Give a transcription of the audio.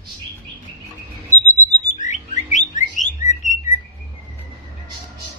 (no speech)